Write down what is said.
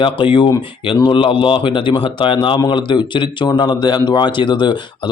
ഖയ്യൂം എന്നുള്ള അള്ളാഹുവിന്റെ അതിമഹത്തായ നാമങ്ങൾ ഉച്ചരിച്ചുകൊണ്ടാണ് അദ്ദേഹം ദുആ ചെയ്തത്.